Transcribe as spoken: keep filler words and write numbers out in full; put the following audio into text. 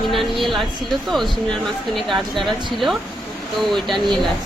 সীমানা নিয়ে লাগছিল তো, সীমানার মাঝখানে গাছ গাড়া ছিল, তো ওইটা নিয়ে লাগছিল।